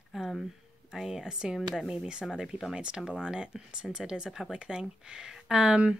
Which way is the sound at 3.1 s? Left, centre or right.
Right.